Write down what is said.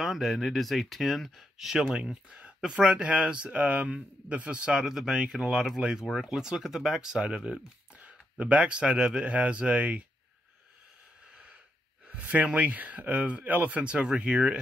And it is a 10 shilling. The front has the facade of the bank and a lot of lathework. Let's look at the back side of it. The back side of it has a family of elephants over here.